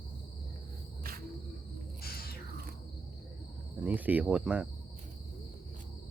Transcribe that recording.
อันนี้สีโหดมาก